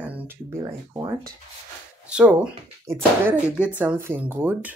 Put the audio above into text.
And you'll be like, what? So it's better you get something good.